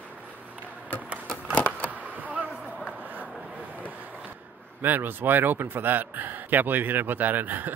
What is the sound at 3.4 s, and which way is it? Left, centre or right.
Vehicle, right.